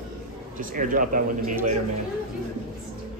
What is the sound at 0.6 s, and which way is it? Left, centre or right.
Speech, right.